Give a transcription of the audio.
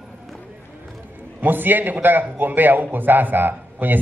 Msiende kutaka kugombea huko sasa kwenye.